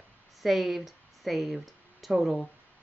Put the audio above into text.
Saved, saved, total.